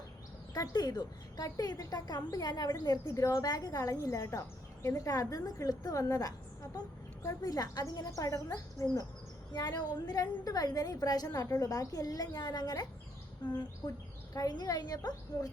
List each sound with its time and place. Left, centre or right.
0.5 s a woman's voice: left
3.0 s speech: left
3.4 s a woman's voice: left
11.4 s a woman's voice: left